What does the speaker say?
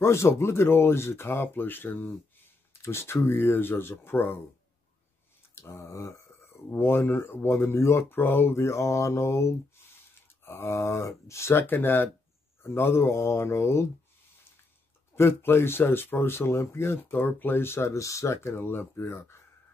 First off, look at all he's accomplished in his 2 years as a pro. Won the New York Pro, the Arnold, second at another Arnold, fifth place at his first Olympia, third place at his second Olympia.